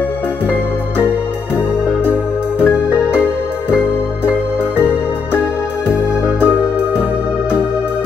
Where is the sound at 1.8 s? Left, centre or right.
Left.